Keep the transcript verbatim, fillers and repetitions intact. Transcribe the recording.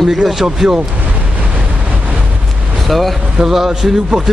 Méga champion. Ça va? Ça va, chez nous, portez.